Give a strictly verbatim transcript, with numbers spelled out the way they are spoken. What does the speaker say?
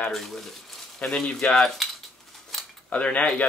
Battery with it. And then you've got, other than that, you got